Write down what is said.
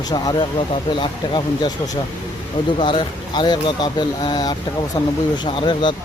আরও এক জাত আপেল 8 টাকা 50 পয়সা। ওইদিকে আরো এক জাত আপেল 8 টাকা 95 পয়সা। আরও এক জাত।